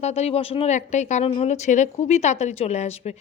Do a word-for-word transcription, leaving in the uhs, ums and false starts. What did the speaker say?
তাড়াতাড়ি বসানোর একটাই কারণ হলো ছেলে খুবই তাড়াতাড়ি চলে আসবে।